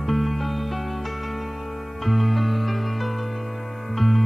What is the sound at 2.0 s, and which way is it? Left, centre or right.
Music, centre.